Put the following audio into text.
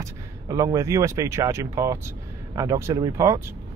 along with USB charging ports and auxiliary ports.